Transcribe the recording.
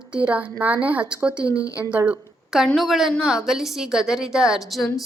ನಾನೇ ಹಚ್ಕೋತೀನಿ ಎಂದಳು. ಕಣ್ಣುಗಳನ್ನು ಅಗಲಿಸಿ ಗದರಿದ ಅರ್ಜುನ್.